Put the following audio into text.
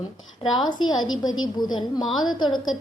ராசி அதிபதி புதன் மாத தொடக்கத்தில்.